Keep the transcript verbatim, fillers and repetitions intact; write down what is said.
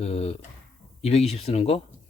그 이백이십 쓰는 거.